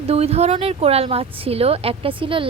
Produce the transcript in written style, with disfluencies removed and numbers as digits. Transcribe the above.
দুই ধরনের কোরাল মাছ ছিল, একটা ছিল।